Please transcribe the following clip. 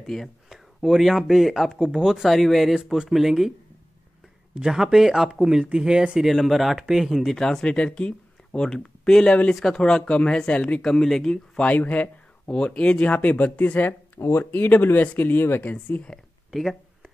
है। और यहाँ पे आपको बहुत सारी वेरियस पोस्ट मिलेंगी, जहाँ पे आपको मिलती है सीरियल नंबर 8 पे हिंदी ट्रांसलेटर की, और पे लेवल इसका थोड़ा कम है, सैलरी कम मिलेगी, 5 है, और एज यहाँ पे 32 है, और EWS के लिए वैकेंसी है, ठीक है।